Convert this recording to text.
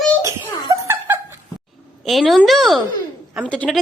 এ নন্দু, আমি তোর জন্য একটা।